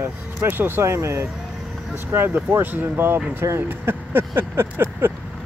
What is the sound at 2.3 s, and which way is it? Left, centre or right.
Speech, right.